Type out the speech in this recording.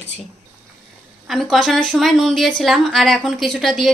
আমি কষানোর সময় নুন দিয়েছিলাম, আর এখন কিছুটা দিয়ে